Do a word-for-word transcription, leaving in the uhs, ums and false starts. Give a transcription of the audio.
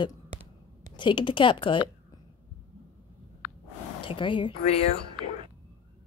Take it to CapCut. Take right here. Video.